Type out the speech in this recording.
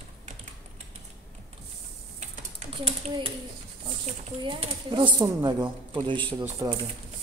Dziękuję i oczekuję jakiego? Rozsądnego podejścia do sprawy.